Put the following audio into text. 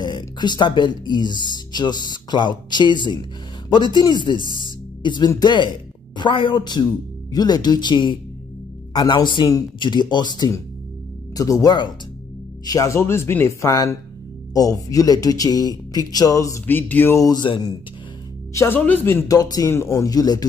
Christabel is just cloud chasing. But the thing is this, it's been there prior to Yul Edochie announcing Judy Austin to the world. She has always been a fan of Yul Edochie pictures, videos, and she has always been dotting on Yul.